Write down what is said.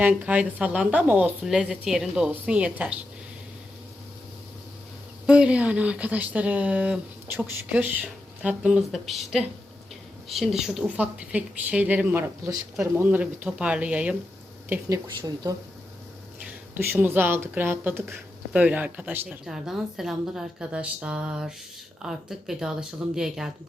Kaydı sallandı ama olsun, lezzeti yerinde olsun yeter. Böyle yani arkadaşlarım. Çok şükür tatlımız da pişti. Şimdi şurada ufak tefek bir şeylerim var. Bulaşıklarım, onları bir toparlayayım. Defne kuşuydu. Duşumuzu aldık, rahatladık. Böyle arkadaşlar. Tekrardan selamlar arkadaşlar. Artık vedalaşalım diye geldim.